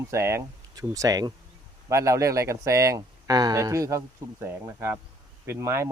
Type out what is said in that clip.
แสง ชุมแสง บ้านเราเรียกอะไรกันแซง แต่ชื่อเขาชุมแสงนะครับ เป็นไม้